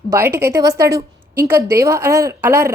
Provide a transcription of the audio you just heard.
బయటకైతే వస్తాడు. ఇంకా దేవా అలా.